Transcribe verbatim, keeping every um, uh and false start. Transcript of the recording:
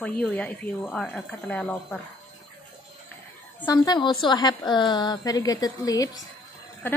For you ya, if you are a Cattleya lover. Sometimes also I have a variegated leaves. Kadang.